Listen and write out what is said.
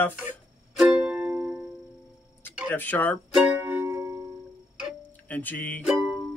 F, F sharp, and G.